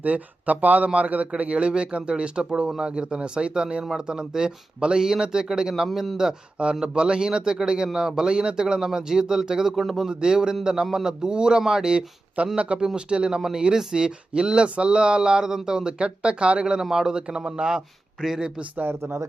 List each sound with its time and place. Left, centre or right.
0.0 s a man's voice: right; by 6.4 s centre
6.6 s a man's voice: right
9.7 s speech: centre
10.1 s a man's voice: centre
12.5 s speech: right
18.9 s speech: right